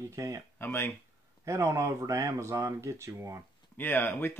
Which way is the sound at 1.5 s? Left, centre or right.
Right.